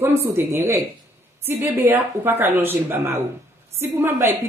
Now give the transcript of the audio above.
Kòmsi w te gen règ. Ti bebe a, ou pa ka lonje l ba mari w. Si pou m ap bay.